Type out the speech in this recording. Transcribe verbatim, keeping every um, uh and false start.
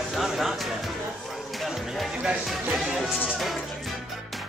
Not not.